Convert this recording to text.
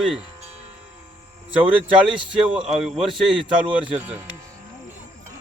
4400 वर्षे ही चालू वर्षाचं.